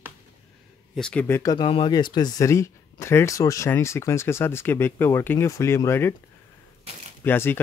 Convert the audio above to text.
इसके बैक का काम आ गया, इस पर जरी थ्रेड्स और शाइनिंग सीक्वेंस के साथ इसके बैक पे वर्किंग है, फुली एम्ब्रॉयडर्ड प्यासी।